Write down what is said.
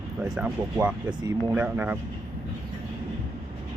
บ่าย 3กว่าๆจะ4 โมงแล้วนะครับ